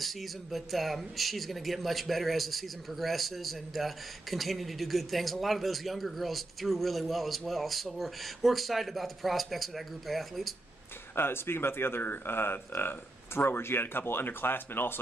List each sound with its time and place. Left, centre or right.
0.0 s a man's voice: centre
11.1 s speech: left